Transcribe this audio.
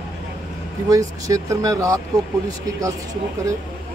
कि वो इस क्षेत्र में रात को पुलिस की गश्त शुरू करे।